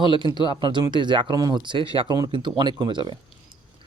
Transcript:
তাহলে কিন্তু আপনার জমিতে যে আক্রমণ হচ্ছে সেই আক্রমণ কিন্তু অনেক কমে যাবে।